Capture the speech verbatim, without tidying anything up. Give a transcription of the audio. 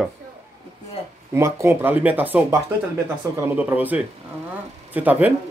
O que é? Uma compra, alimentação, bastante alimentação que ela mandou pra você. Uhum. Você tá vendo?